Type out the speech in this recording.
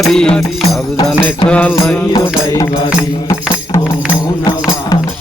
সাবধানে চালাইও ড্রাইভারি। ও মন আমার।